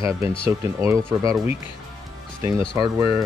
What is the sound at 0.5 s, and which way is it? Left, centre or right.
Speech, centre.